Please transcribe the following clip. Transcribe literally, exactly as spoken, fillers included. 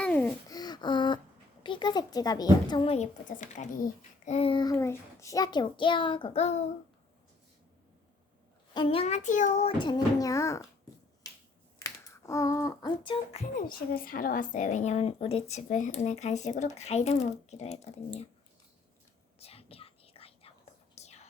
어, 핑크색 지갑이에요. 정말 예쁘죠, 색깔이. 그, 한번 시작해볼게요. Go go. 안녕하세요. 저는요, 어, 엄청 큰 음식을 사러 왔어요. 왜냐면 우리 집에 오늘 간식으로 가이당 먹기로 했거든요. 저기 안에 가이당 먹을게요.